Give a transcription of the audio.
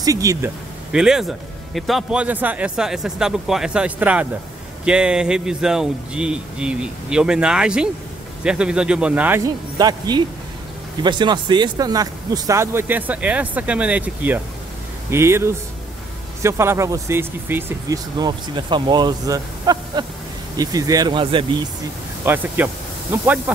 Seguida, beleza? Então após essa SW4, essa estrada, que é revisão de homenagem, certo? Revisão de homenagem, daqui, que vai ser na sexta, no sábado vai ter essa caminhonete aqui, ó. Guerreiros, se eu falar pra vocês que fez serviço numa oficina famosa e fizeram a Zé Bice, ó, essa aqui, ó, não pode passar.